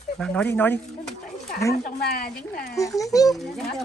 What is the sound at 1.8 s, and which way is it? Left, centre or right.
Speech, left.